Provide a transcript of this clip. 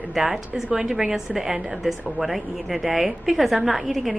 That is going to bring us to the end of this What I Eat in a Day, because I'm not eating any.